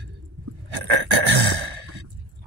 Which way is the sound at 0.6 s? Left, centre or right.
Right.